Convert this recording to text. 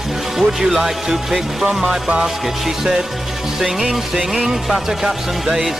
Would you like to pick from my basket, she said, singing, singing, buttercups and daisies.